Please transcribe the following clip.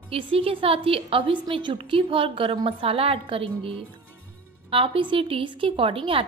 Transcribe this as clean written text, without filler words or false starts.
इसी के साथ ही अब इसमें चुटकी भर गरम मसाला ऐड करेंगे। आप इसे टेस्ट के अकॉर्डिंग ऐड।